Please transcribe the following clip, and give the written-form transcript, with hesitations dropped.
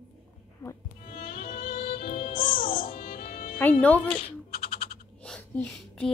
What? I know that he's.